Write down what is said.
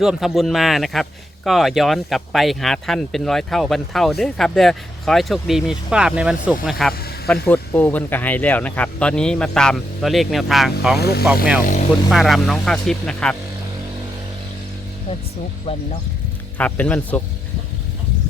ร่วมทำบุญมานะครับ ก็ย้อนกลับไปหาท่านเป็นร้อยเท่าพันเท่าเด้อครับเด้อขอให้โชคดีมีโชคลาภในวันศุกร์นะครับวันพุธปูเพิ่นก็ให้แล้วนะครับ ตอนนี้มาตามตัวเลขแนวทางของลูกกอกแมวคุณป้ารำน้องข้าวทิพย์นะครับ วันศุกร์วันเนาะ ครับเป็นวันศุกร์